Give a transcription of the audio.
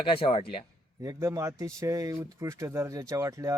कशा वाटल्या? एकदम अतिशय उत्कृष्ट दर्जाच्या वाटल्या.